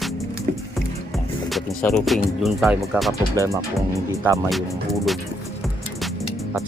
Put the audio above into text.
Yan, pagdating sa roofing, dun tayo magkakaproblema kung hindi tama yung hulog at